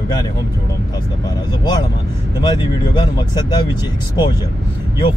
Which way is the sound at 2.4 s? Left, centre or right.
Centre.